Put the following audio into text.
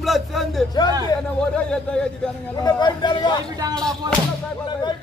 சேர்ந்து என்ன ஒரே ஏத்த ஏத்திட்டானுங்க. போயிட்டாங்கடா.